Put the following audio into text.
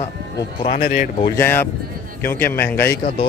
वो पुराने रेट भूल जाएं आप, क्योंकि महंगाई का दौर।